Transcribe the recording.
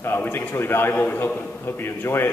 We think it's really valuable. We hope you enjoy it.